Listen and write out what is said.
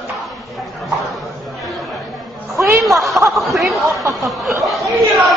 会吗？会吗？